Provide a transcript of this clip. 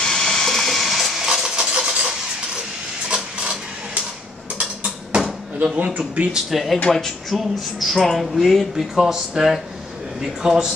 I don't want to beat the egg white too strongly because the